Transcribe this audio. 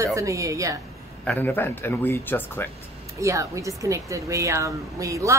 Less than a year, yeah. At an event, and we just clicked. Yeah, we just connected. We